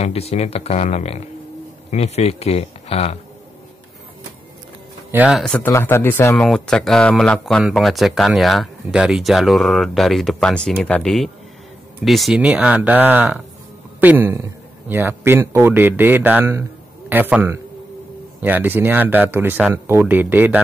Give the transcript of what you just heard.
Yang di sini tegangan apa ini? Ini VGH. Ya, setelah tadi saya melakukan pengecekan ya dari jalur dari depan sini tadi. Di sini ada pin ya, pin ODD dan even. Ya, di sini ada tulisan ODD dan